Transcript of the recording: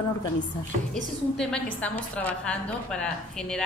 Van a organizar? Ese es un tema que estamos trabajando para generar.